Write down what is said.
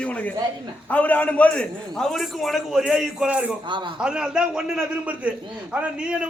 உனக்கு. சரிம்மா. அவர் ஆடும்போது அவருக்கும் உனக்கு ஒரே ஈக்குவலா இருக்கும். ஆமா. அதனால தான் ஒண்ணு நான் விரும்புறது. ஆனா நீ என்ன